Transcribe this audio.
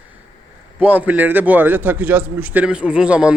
Bu ampulleri de bu araca takacağız. Müşterimiz uzun zaman